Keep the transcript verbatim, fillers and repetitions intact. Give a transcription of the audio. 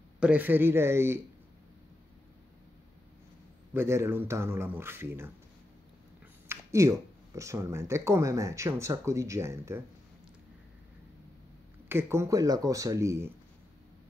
Preferirei vedere lontano la morfina. Io, personalmente, e come me c'è un sacco di gente che con quella cosa lì.